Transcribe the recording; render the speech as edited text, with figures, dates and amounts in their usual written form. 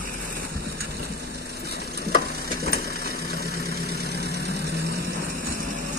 (no speech)